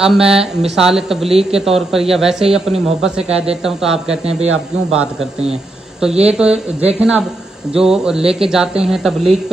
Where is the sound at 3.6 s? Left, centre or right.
Centre.